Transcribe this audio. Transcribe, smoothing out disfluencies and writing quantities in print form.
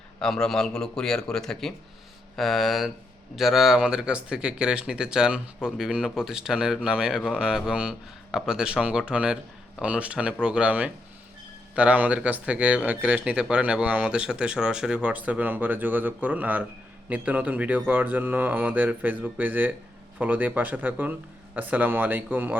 আমরা মালগুলো কুরিয়ার করে থাকি। যারা আমাদের কাছ থেকে ক্রেশ নিতে চান বিভিন্ন প্রতিষ্ঠানের নামে এবং আপনাদের সংগঠনের অনুষ্ঠানে, প্রোগ্রামে, তারা আমাদের কাছ থেকে ক্রেশ নিতে পারেন এবং আমাদের সাথে সরাসরি হোয়াটসঅ্যাপের নম্বরে যোগাযোগ করুন। আর নিত্য নতুন ভিডিও পাওয়ার জন্য আমাদের ফেসবুক পেজে ফলো দিয়ে পাশে থাকুন। আসসালামু আলাইকুম।